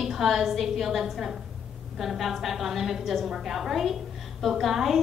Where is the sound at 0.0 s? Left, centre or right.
Centre.